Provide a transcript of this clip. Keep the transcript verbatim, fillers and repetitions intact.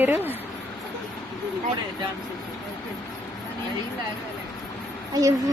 మీరు? అయ్యో.